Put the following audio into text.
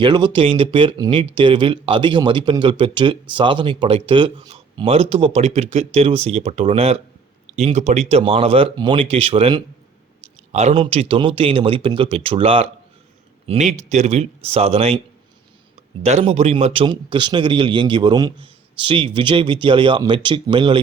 75 பேர் நீட் தேர்வில் அதிக மதிப்பெண்கள் பெற்று சாதனை படைத்து மருத்துவ படிப்பிற்கு தேர்வு செய்யப்பட்டுள்ளனர். இங்கு படித்த மாணவர் மோனிகேஸ்வரன் 695 மதிப்பெண்கள் பெற்றுள்ளார். நீட் தேர்வில் சாதனை. தருமபுரி மற்றும் கிருஷ்ணகிரியில் இயங்கி வரும் ஸ்ரீ விஜய் வித்யாலயா மெட்ரிக் மேல்நிலை.